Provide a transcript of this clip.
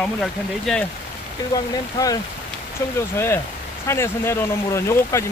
마무리할 텐데 이제 일광 렌탈 충전소에 산에서 내려오는 물은 요거까지.